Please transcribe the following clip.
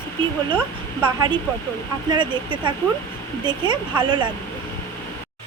Recipe হলো বাহারি পটল। আপনারা দেখতে থাকুন, দেখে ভালো লাগবে।